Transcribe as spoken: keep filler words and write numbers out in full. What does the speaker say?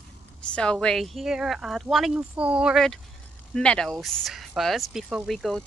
So we're here at Wallingford Meadows first before we go.